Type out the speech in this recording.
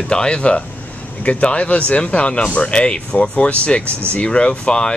Godiva. Godiva's impound number A44605.